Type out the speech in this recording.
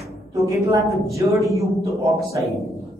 તો કેટલાક જળયુક્ત ઓક્સાઇડ.